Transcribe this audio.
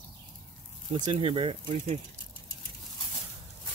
What's in here, Barrett? What do you think?